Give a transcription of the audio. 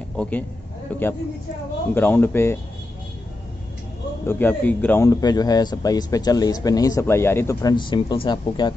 Okay, क्योंकि आप ground पे, क्योंकि आपकी ग्राउंड पे जो है सप्लाई इस पे चल रही है, इस पे नहीं सप्लाई आ रही। तो फ्रेंड्स सिंपल से आपको क्या